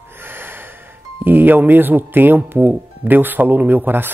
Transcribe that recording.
E ao mesmo tempo, Deus falou no meu coração.